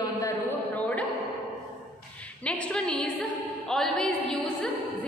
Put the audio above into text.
On the road. Next one is always use.